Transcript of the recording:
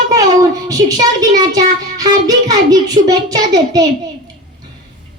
होऊन शिक्षक दिनाच्या हार्दिक हार्दिक शुभेच्छा देते.